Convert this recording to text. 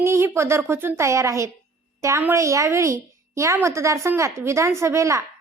पदर खोचून तयार आहेत. त्यामुळे यावेळी या मतदारसंघात विधानसभेला.